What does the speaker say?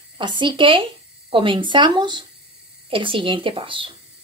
Así que comenzamos el siguiente paso.